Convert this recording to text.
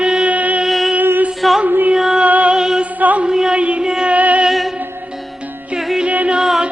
Salya salya yine köhlen.